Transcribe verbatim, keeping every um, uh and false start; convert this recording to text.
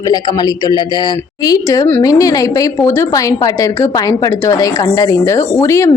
விளக்கமளித்துள்ளது. வீட்டு மின் இணைப்பை பொது பயன்பாட்டிற்கு பயன்படுத்துவதை கண்டறிந்து உரிய.